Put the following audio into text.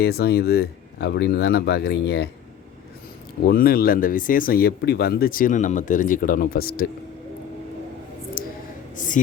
விசேஷம் இது அப்படின்னு தானே பார்க்குறீங்க. ஒன்றும் இல்லை, அந்த விசேஷம் எப்படி வந்துச்சுன்னு நம்ம தெரிஞ்சுக்கிடணும் ஃபஸ்ட்டு.